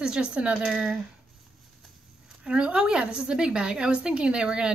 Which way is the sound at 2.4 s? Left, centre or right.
Right.